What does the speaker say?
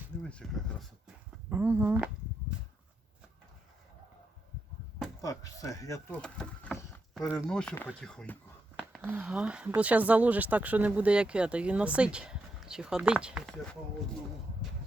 Дивись, яка красота. Угу. Так, все, я то переносю потихоньку. Ага. Бо зараз заложиш так, що не буде як це, і носить чи ходить. Ось я по одному.